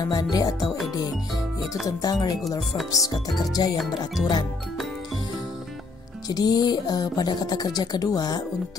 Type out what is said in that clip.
Penambahan D atau ED, yaitu tentang regular verbs, kata kerja yang beraturan. Jadi pada kata kerja kedua, untuk